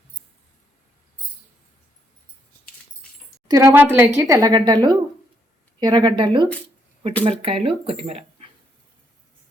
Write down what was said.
తిరగబాతలోకి తెల్లగడ్డలు, ఎర్రగడ్డలు, ఒట్టిమిరపకాయలు, కొత్తిమీర.